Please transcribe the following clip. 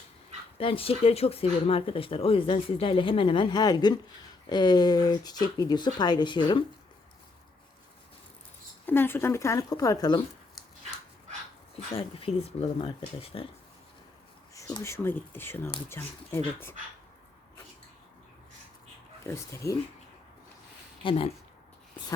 Ben çiçekleri çok seviyorum arkadaşlar. O yüzden sizlerle hemen hemen her gün çiçek videosu paylaşıyorum. Hemen şuradan bir tane kopartalım. Güzel bir filiz bulalım arkadaşlar. Şu hoşuma gitti. Şunu alacağım. Evet. Göstereyim. Hemen.